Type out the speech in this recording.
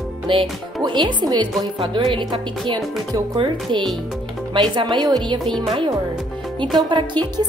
né? Esse meu esborrifador, ele tá pequeno porque eu cortei, mas a maioria vem maior. Então, pra que que